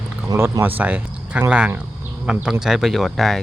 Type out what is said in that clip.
ของรถมอเตอร์ไซค์ข้างล่างมันต้องใช้ประโยชน์ได้